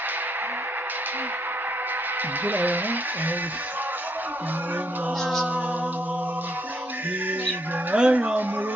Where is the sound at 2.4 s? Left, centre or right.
Right.